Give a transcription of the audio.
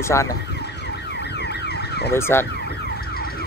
Xanh này, còn đô xanh.